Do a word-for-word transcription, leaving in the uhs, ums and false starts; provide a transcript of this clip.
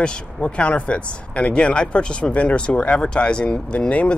Were counterfeits. And again, I purchased from vendors who were advertising the name of